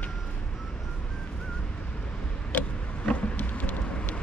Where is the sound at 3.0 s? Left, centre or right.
Left.